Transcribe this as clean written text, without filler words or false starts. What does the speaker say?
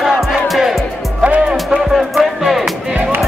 Esto del frente.